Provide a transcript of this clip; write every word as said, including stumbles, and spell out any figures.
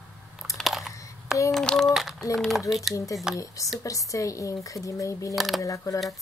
Tengo le mie due tinte di Superstay Ink di Maybelline nella colorazione.